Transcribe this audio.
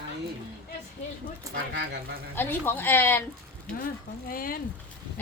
บ้านข้างกันบ้านข้าง อันนี้ของแอน ของเอ็น